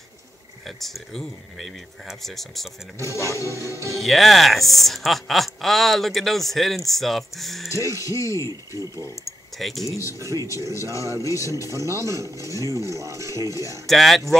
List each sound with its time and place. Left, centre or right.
0.7 s speech: centre
3.0 s speech: left
3.9 s speech: centre
8.0 s speech: left
9.6 s speech: centre
9.8 s speech: left
11.9 s speech: right
12.4 s speech: left
13.0 s speech: right
13.8 s speech: centre